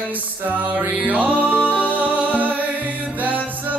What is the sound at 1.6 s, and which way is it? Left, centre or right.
Music, right.